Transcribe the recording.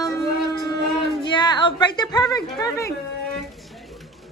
Yeah, oh, right there, perfect, perfect.